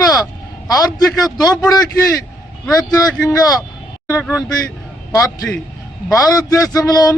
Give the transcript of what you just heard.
ఆర్థిక దోపిడీకి వ్యతిరేకంగా ఉన్నటువంటి పార్టీ. భారతదేశంలో.